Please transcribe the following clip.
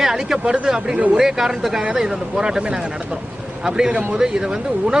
அளிக்கப்படுது அப்படிங்கிற ஒரே காரணத்துக்காக தான் இது அந்த போராட்டமே நாங்கள் நடத்துகிறோம். அப்படிங்கும் போது இதை வந்து உணர்.